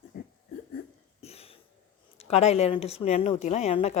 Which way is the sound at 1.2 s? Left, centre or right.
Left.